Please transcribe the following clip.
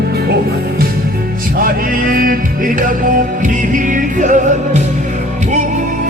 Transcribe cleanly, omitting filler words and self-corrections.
잘 되라고 빌던.